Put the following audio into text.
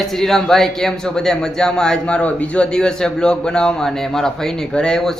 શ્રીરામભાઈ, કેમ છો બધા મજામાં? આજ મારો બીજો દિવસ છે બ્લોગ બનાવવામાં અને મારા ભાઈની ઘરે આવ્યો.